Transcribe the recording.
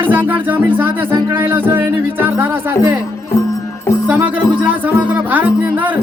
જંગલ જમીન સાથે સંકળાયેલો છે. એની વિચારધારા સાથે સમગ્ર ગુજરાત, સમગ્ર ભારતની અંદર.